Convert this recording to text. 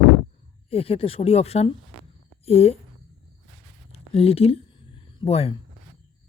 এক্ষেত্রে সঠিক option A, little boy.